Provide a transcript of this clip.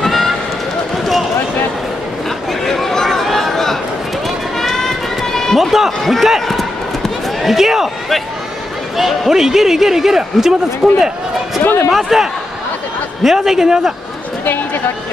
もっともう一回いけよ。俺いけるいけるいける。内股突っ込んで突っ込んで回して、寝技いけ、寝技。